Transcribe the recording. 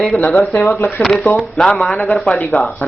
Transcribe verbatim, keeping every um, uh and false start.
नगरसेवक लक्ष देतो ना महानगरपालिका.